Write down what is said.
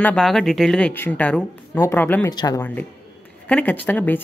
బాగా డీటెయిల్డ్గా ఇచ్చింటారు, no problem, మీరు చదవండి. కానీ ఖచ్చితంగా బేసిక్.